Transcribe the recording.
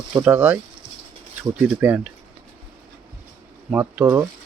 টাকায় সুতির প্যান্ট মাত্র।